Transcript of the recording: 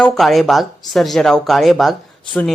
Kalebag, Sarjerao Kalebag, Sunil.